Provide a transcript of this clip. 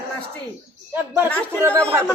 Nasty একবার কুকুরের ব্যবহার।